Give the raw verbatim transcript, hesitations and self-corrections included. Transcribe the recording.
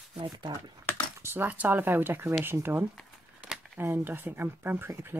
Like that. So that's all of our decoration done, and I think I'm, I'm pretty pleased.